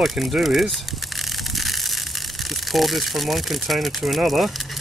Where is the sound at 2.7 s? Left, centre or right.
Centre.